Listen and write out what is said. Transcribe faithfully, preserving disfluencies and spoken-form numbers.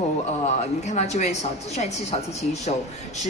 呃，你看到这位小帅气小提琴手是。